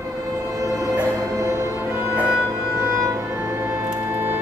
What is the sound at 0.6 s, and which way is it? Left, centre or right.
Music, right.